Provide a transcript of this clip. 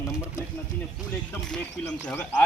Number plate નથી ને ફૂલ એકદમ બ્લેક ફિલ્મ છે. હવે આ.